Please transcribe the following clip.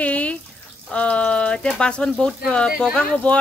এতিয়া বাচন বহুত বগা হ'ব।